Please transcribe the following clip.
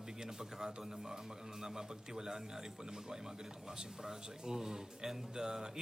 Bigyan ng pagkakataon na mapagtiwalaan nga rin po na magawa yung mga ganitong klaseng project. And